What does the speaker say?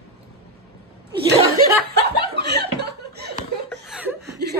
Yeah.